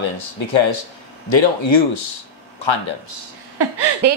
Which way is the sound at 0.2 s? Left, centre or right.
Left.